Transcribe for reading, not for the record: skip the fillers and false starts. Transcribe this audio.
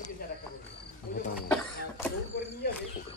ভোতার।